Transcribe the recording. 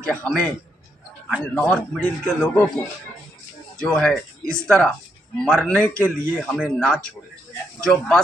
कि हमें north middle के लोगों को जो है इस तरह मरने के लिए हमें ना छोड़े। जो बस।